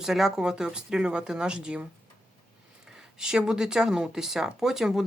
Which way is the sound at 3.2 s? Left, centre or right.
Centre.